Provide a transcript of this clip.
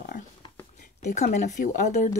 They come in a few other